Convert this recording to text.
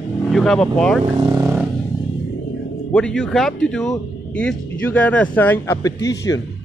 You have a park. What you have to do is you gotta sign a petition.